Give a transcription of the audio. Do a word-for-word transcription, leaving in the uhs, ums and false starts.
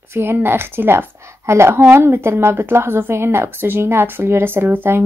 في عنا اختلاف. هلا هون مثل ما بتلاحظوا في عنا أكسجينات في اليوراسيل والثايمين.